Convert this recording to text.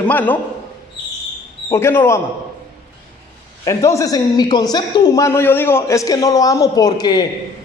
Hermano, ¿por qué no lo ama? Entonces, en mi concepto humano yo digo, es que no lo amo porque